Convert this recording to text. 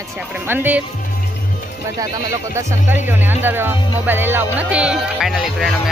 છે આપણે મંદિર. બધા તમે લોકો દર્શન કરી લો ને અંદર મોબાઈલ એલાવ નથી. ફાઇનલી ફ્રેન્ડ, અમે.